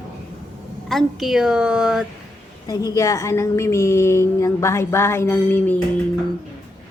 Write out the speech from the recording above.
Ang cute ng higaan ng Miming, ng bahay-bahay ng Miming.